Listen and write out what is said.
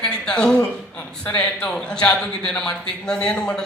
ಗಣಿತ. ಸರಿ ಆಯ್ತು, ಜಾದು ಗಿದೇನೋ ಮಾಡ್ತಿ? ನಾನೇನು ಮಾಡಲ್ಲ.